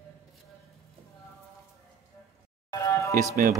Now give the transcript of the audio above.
इसमें।